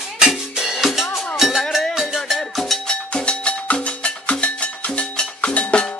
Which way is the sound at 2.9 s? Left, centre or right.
Left.